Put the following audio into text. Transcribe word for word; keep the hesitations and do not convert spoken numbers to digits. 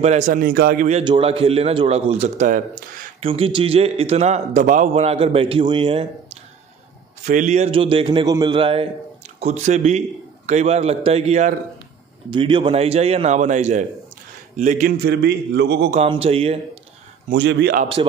पर ऐसा नहीं कहा कि भैया जोड़ा खेल लेना, जोड़ा खुल सकता है, क्योंकि चीज़ें इतना दबाव बनाकर बैठी हुई हैं। फेलियर जो देखने को मिल रहा है, खुद से भी कई बार लगता है कि यार वीडियो बनाई जाए या ना बनाई जाए, लेकिन फिर भी लोगों को काम चाहिए। मुझे भी आपसे।